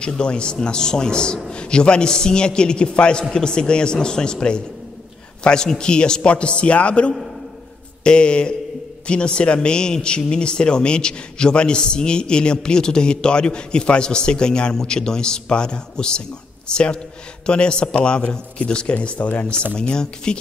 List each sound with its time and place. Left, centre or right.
0.0 s a man's voice: centre
19.5 s speech: right
19.8 s a man's voice: centre